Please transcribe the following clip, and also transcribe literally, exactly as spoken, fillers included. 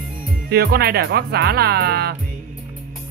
Thì con này để các bác giá là.